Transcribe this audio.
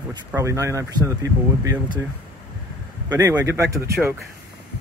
which probably 99% of the people would be able to. But anyway, get back to the choke.